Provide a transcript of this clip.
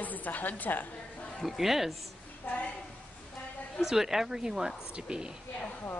It's a hunter. He is. He's whatever he wants to be.